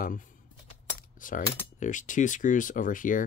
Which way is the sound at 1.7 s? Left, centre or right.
Left.